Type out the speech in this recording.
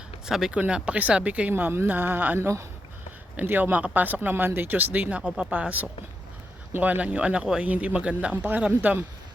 Sabi ko na, pakisabi kay ma'am na ano, hindi ako makapasok na Monday, Tuesday na ako papasok. Gawa lang yung anak ko ay hindi maganda ang pakiramdam.